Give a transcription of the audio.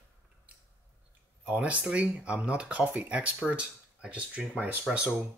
Honestly, I'm not a coffee expert. I just drink my espresso.